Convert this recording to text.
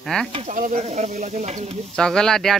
ହାଁ? ଚଗଲା ଡିଆଁ।